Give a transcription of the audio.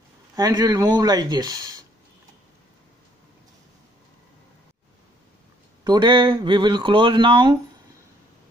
And it will move like this. Today we will close now.